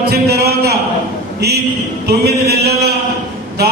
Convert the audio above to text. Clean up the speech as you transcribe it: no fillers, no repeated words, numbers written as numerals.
వచ్చిన తర్వాత ఈ 9 నెలల.